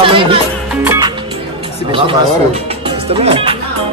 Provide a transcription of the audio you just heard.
Esse bicho é da hora. Esse também é.